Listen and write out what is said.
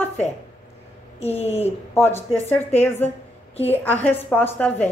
Fé. E pode ter certeza que a resposta vem.